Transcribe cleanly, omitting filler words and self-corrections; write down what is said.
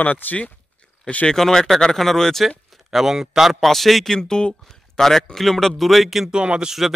বানাচ্ছি, সেখানেও একটা কারখানা রয়েছে এবং তার পাশেই কিন্তু, তার 1 কিলোমিটার দূরেই কিন্তু আমাদের সুজাতা।